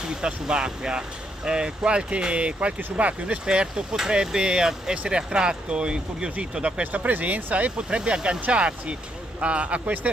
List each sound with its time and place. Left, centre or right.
0.0 s speech: centre